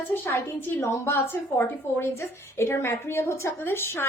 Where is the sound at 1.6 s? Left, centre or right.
Left.